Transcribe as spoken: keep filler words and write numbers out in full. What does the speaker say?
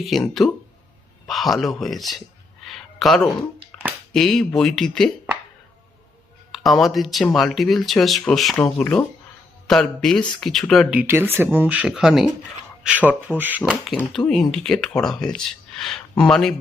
কিন্তু ভালো হয়েছে, কারণ এই বইটিতে আমাদের যে মাল্টিপল চয়েস প্রশ্নগুলো, তার বেশ কিছুটা ডিটেলস এবং সেখানে শর্ট প্রশ্ন কিন্তু ইন্ডিকেট করা হয়েছে, মানে।